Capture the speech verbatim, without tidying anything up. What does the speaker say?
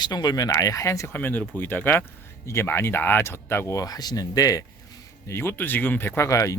시동 걸면 아예 하얀색 화면으로 보이다가 이게 많이 나아졌다고 하시는데, 이것도 지금 백화가.